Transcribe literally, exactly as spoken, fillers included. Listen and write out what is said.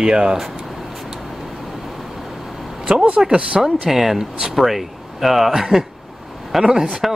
Uh, it's almost like a suntan spray. Uh, I know that sounds